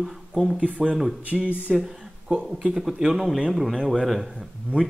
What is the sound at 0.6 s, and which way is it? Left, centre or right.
Speech, right.